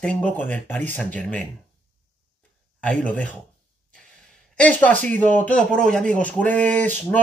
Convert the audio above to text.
Tengo con el Paris Saint-Germain. Ahí lo dejo. Esto ha sido todo por hoy, amigos culés. No.